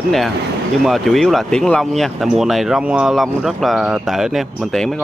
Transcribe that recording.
Nè, nhưng mà chủ yếu là tiễn lông nha. Tại mùa này lông rất là tệ anh em. Mình tiễn mấy con.